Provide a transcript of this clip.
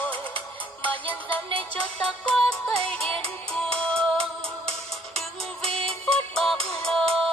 Mà nhân gian này cho ta quá tay điên cuồng, đừng vì phút bạc lòng.